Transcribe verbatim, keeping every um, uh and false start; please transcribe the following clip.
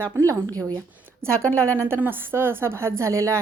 आपण लावून घेऊया. झाकण लावल्यानंतर मस्त असा भात झालेला आहे.